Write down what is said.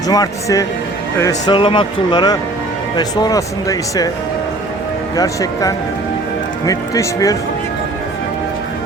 Cumartesi sıralama turları ve sonrasında ise gerçekten müthiş bir.